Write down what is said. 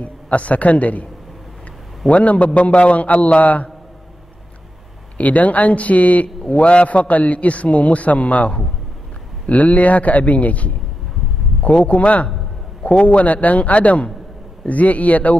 As-Sakandari. Wannan babban bawan Allah, idan an ce wafaƙal ismu musammahu, lalle haka abin yake, ko kuma kowane ɗan adam zai iya.